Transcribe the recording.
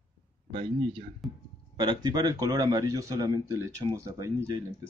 Vainilla. Para activar el color amarillo solamente le echamos la vainilla y le empezamos.